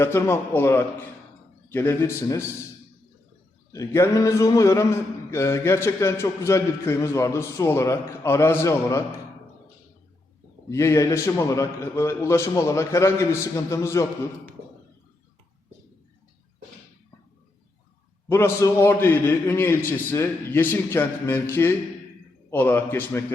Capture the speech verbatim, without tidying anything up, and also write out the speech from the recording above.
Yatırım olarak gelebilirsiniz. Gelmenizi umuyorum. Gerçekten çok güzel bir köyümüz vardır. Su olarak, arazi olarak, yerleşim olarak, ulaşım olarak herhangi bir sıkıntımız yoktur. Burası Ordu ili, Ünye ilçesi, Yeşilkent mevki olarak geçmektedir.